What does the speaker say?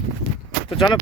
તો ચાલો.